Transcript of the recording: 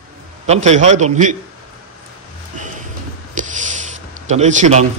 Kan theihai dawn hi kan ei chhin ang.